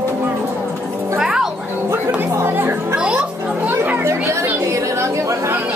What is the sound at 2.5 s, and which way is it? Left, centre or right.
Music, right.